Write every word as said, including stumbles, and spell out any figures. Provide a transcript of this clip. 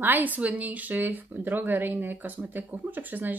Najsłynniejszych drogeryjnych kosmetyków. Muszę przyznać,